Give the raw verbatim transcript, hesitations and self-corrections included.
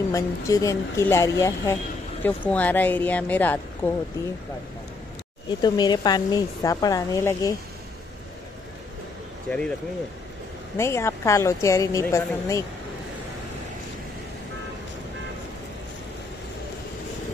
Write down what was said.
Manchurian की लारियाँ है जो फुहारा एरिया में रात को होती है। ये तो मेरे पान में हिस्सा पड़ाने लगे। चेरी रखनी है? नहीं, आप खा लो, चेरी नहीं, नहीं पसंद नहीं।